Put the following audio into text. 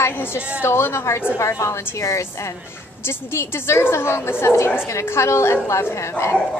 Guy has just stolen the hearts of our volunteers and just deserves a home with somebody who's going to cuddle and love him. And